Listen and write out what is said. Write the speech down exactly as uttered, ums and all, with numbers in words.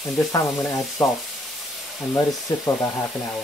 And this time I'm gonna add salt and let it sit for about half an hour.